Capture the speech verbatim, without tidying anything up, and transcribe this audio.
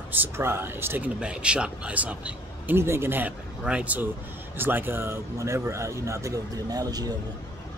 Surprised, taken aback, shocked by something. Anything can happen, right? So it's like uh, whenever I, you know, I think of the analogy of a,